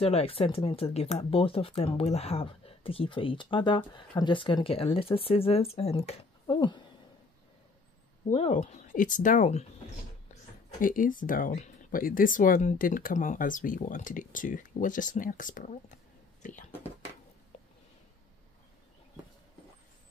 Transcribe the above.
They're like sentimental gift that both of them will have to keep for each other. I'm just going to get a little scissors and oh, well, it's down. It is down, but this one didn't come out as we wanted it to. It was just an experiment. Yeah.